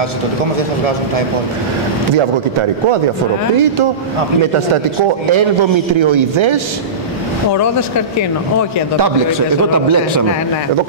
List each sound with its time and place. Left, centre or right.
5.3 s speech: right